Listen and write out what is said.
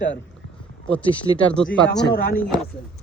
25 litre দুধ পাচ্ছেন। Running আছে।